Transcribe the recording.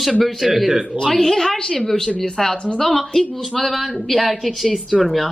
Bölüşebiliriz. Evet, olabilir. Sonra her şeyi bölüşebiliriz hayatımızda ama ilk buluşmada ben bir erkek şey istiyorum ya.